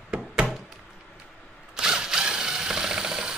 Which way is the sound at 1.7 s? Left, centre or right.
Centre.